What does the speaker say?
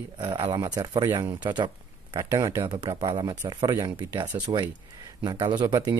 alamat server yang cocok. Kadang ada beberapa alamat server yang tidak sesuai. Nah, kalau sobat ingin